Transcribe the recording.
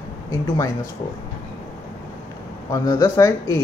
into minus 4. On the other side, A.